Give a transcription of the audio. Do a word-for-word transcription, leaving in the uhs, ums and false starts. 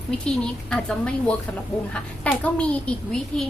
วิธีนี้อาจจะไม่ work สำหรับบูมค่ะ แต่ก็มีอีกวิธี